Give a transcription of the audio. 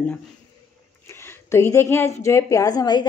तो ये देखें आज जो है प्याज हमारी।